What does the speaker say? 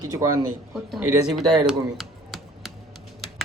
কিছু করার নেই, এই রেসিপিটা এরকমই।